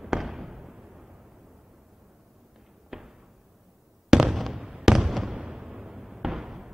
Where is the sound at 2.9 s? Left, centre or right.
Centre.